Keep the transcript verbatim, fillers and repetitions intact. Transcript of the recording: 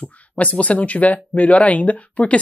Mas se você não tiver, melhor ainda, porque